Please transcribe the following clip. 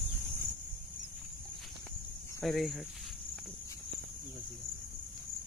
अरे हट।